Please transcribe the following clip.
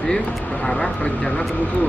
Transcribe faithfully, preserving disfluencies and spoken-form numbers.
Ke arah rencana terbungkus.